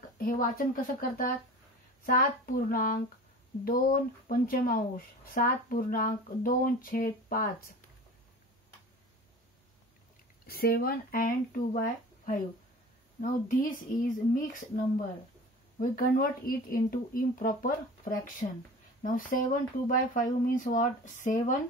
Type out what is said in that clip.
हे वाचन कसं करतात? 7.2 पंचमांश, 7.2/5, 7 and 2 by 5. Now this is mixed number. We convert it into improper fraction. Now 7 2 by 5 means what? 7.